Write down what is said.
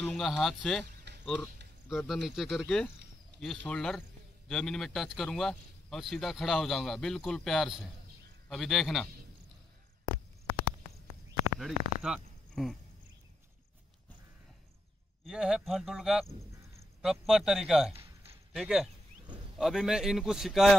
लूंगा हाथ से और गर्दन नीचे करके ये शोल्डर जमीन में टच करूंगा और सीधा खड़ा हो जाऊंगा बिल्कुल प्यार से। अभी देखना, रेडी स्टार्ट। ये है फ्रंट रोल का प्रॉपर तरीका है, ठीक है। अभी मैं इनको सिखाया।